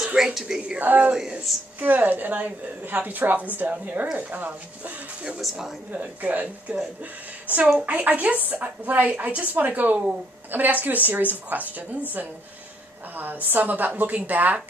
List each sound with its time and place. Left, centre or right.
0.0 s a woman's voice: centre
0.7 s a woman's voice: right
1.1 s a woman's voice: centre
1.8 s a woman's voice: right
5.4 s speech: centre
5.9 s a woman's voice: right
13.1 s a woman's voice: right